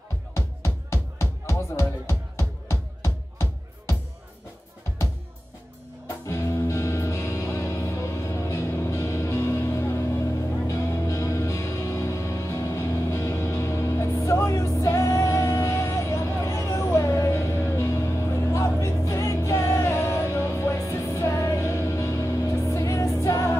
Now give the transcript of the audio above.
I wasn't ready. And so you say I've been away, but I've been thinking of ways to say, just see this town.